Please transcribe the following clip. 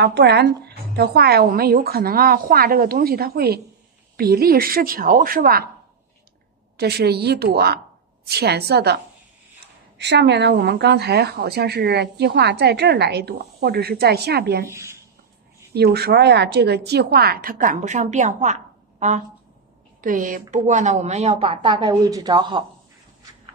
不然的话呀，我们有可能啊画这个东西它会比例失调，是吧？这是一朵浅色的，上面呢，我们刚才好像是计划在这儿来一朵，或者是在下边。有时候呀，这个计划它赶不上变化啊。对，不过呢，我们要把大概位置找好。